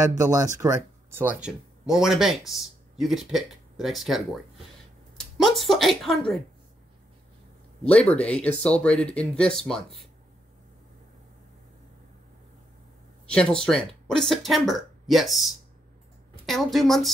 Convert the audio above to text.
Had the last correct selection. Morwenna Banks, you get to pick the next category. Months for 800. Labor Day is celebrated in this month. Chantal Strand, what is September? Yes. And I'll do months.